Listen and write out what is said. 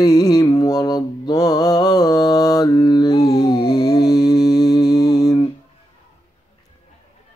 عليهم ولا الضالين.